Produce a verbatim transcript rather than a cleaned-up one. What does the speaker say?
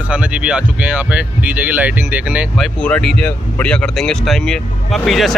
साना जी भी आ चुके हैं यहाँ पे डीजे की लाइटिंग देखने। भाई पूरा डीजे बढ़िया कर देंगे इस टाइम ये। पीछे।